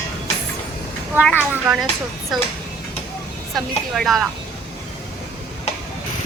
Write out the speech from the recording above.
Wadala. Ganeshotsav Samiti Wadala.